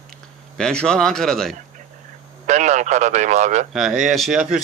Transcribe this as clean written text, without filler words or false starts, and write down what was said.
Ben şu an Ankara'dayım. Ben de Ankara'dayım abi. Ha, eğer şey yapıyorsan.